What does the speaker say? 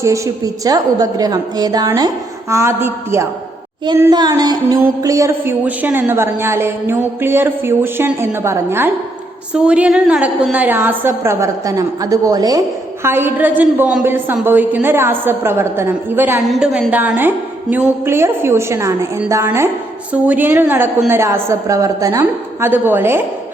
വിശേഷിപ്പിച്ച ഉപഗ്രഹം ഏതാണ്? ആദിത്യ. എന്താണ് ന്യൂക്ലിയർ ഫ്യൂഷൻ എന്ന് പറഞ്ഞാൽ? ന്യൂക്ലിയർ ഫ്യൂഷൻ എന്ന് പറഞ്ഞാൽ സൂര്യനിൽ നടക്കുന്ന രാസപ്രവർത്തനം, അതുപോലെ ഹൈഡ്രജൻ ബോംബിൽ സംഭവിക്കുന്ന രാസപ്രവർത്തനം, ഇവ രണ്ടും എന്താണ്? ന്യൂക്ലിയർ ഫ്യൂഷൻ ആണ്. എന്താണ്? സൂര്യനിൽ നടക്കുന്ന രാസപ്രവർത്തനം, അതുപോലെ